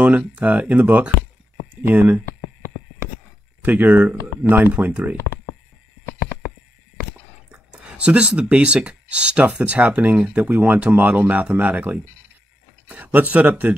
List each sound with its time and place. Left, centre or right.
0.0 s speech: right
3.6 s speech: right
7.7 s speech: centre